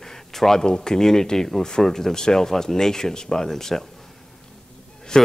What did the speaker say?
tribal community refer to themselves as nations by themselves. So